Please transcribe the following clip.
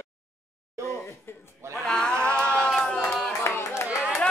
Wala!